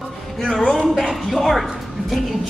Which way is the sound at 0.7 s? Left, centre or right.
Centre.